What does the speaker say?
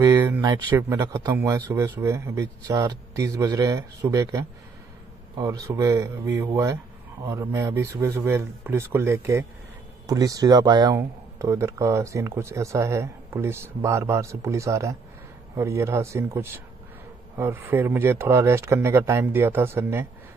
अभी night shift मेरा ख़त्म हुआ है सुबह सुबह, अभी 4:30 बज रहे हैं सुबह के, और सुबह अभी हुआ है। और मैं अभी सुबह सुबह पुलिस को लेके पुलिस रिजर्व आया हूँ। तो इधर का सीन कुछ ऐसा है, पुलिस बाहर बाहर से पुलिस आ रहा है और ये रहा सीन कुछ। और फिर मुझे थोड़ा रेस्ट करने का टाइम दिया था सर ने।